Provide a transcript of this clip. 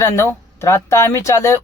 मित्रांनो, तर आता आम्ही चाललोय.